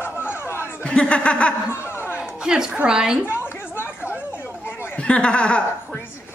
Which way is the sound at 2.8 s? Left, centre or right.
Centre.